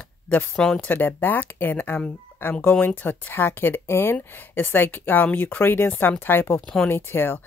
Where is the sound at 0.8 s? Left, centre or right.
Left.